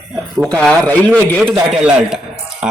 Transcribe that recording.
ఒక railway gate దాటి వెళ్ళాలట.